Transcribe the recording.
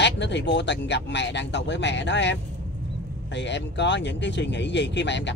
Lát nữa thì vô tình gặp mẹ, đoàn tụ với mẹ đó em, thì em có những cái suy nghĩ gì khi mà em gặp?